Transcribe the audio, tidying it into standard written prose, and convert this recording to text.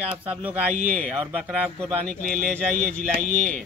आप सब लोग आइए और बकरा कुर्बानी के लिए ले जाइए, जिलाइए।